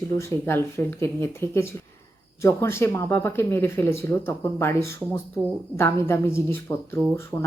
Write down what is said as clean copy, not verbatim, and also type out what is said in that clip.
সেই গার্লফ্রেন্ডকে নিয়ে থেকেছিল। যখন সে মা বাবাকে মেরে ফেলেছিল তখন বাড়ির সমস্ত দামি দামি জিনিসপত্র, সোনা।